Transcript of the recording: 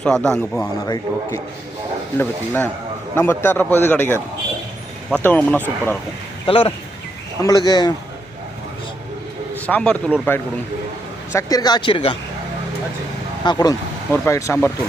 So அதான் அங்கே போவாங்க. Right, okay. இல்லை பார்த்தீங்களா, நம்ம தேடுறப்போ இது கிடைக்காது. வத்த குழம்புனா சூப்பராக இருக்கும். தலைவர், நம்மளுக்கு சாம்பார் தூள் ஒரு பாக்கெட் கொடுங்க. சக்தி இருக்கா, ஆச்சி இருக்கா? ஆ, கொடுங்க ஒரு பாக்கெட் சாம்பார் தூள்.